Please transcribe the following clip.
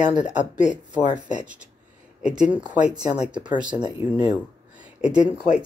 Sounded a bit far-fetched. It didn't quite sound like the person that you knew. It didn't quite